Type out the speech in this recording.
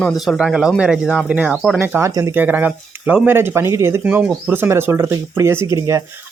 வந்து சொல்கிறாங்க, love marriage தான் அப்படின்னு. அப்போ உடனே கார்த்தி வந்து கேட்குறாங்க, லவ் மேரேஜ் பண்ணிக்கிட்டு எதுக்குங்க உங்கள் புருஷன் மேலே சொல்கிறதுக்கு இப்படி யோசிக்கிறீங்க?